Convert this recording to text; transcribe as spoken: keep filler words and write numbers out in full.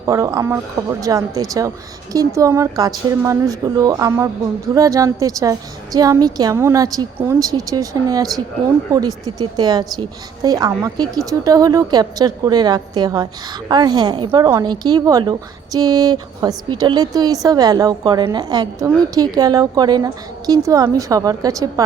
পারো, আমার খবর জানতে চাও, কিন্তু আমার কাছের মানুষগুলো, আমার বন্ধুরা জানতে চায় যে আমি কেমন আছি, কোন সিচুয়েশানে আছি, কোন পরিস্থিতিতে আছি। তাই আমাকে কিছুটা হলেও ক্যাপচার করে রাখতে হয়। আর হ্যাঁ, এবার অনেকেই বলো যে হসপিটালে তো এইসব অ্যালাউ করে না, একদমই ঠিক অ্যালাউ করে না, কিন্তু আমি সবার কাছে।